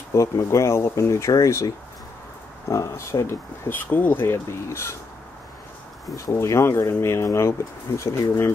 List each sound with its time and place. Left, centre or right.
0.1 s speech: left
2.7 s speech: left
6.1 s speech: left